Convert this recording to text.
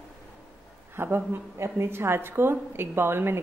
अब हम अपनी छाछ को एक बाउल में।